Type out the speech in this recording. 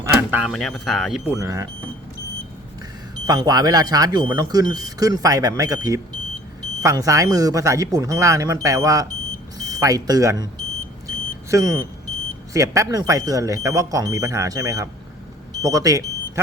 อ่านตามอันเนี้ยภาษาญี่ปุ่นนะฮะ ฝั่งขวาเวลาชาร์จอยู่มันต้องขึ้นไฟแบบไม่กระพริบ ฝั่งซ้ายมือภาษาญี่ปุ่นข้างล่างนี่มันแปลว่าไฟเตือน ซึ่งเสียบแป๊บหนึ่งไฟเตือนเลย แปลว่ากล่องมีปัญหาใช่ไหมครับ ปกติถ้า